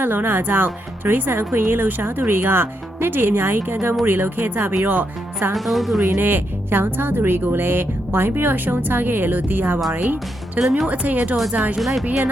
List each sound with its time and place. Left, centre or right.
0.0 s speech: right
5.5 s a woman's voice: centre
6.1 s speech: right
10.6 s a woman's voice: centre
10.8 s speech: right
11.8 s a woman's voice: centre